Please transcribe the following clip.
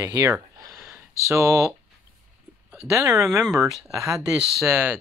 Here. So then I remembered I had this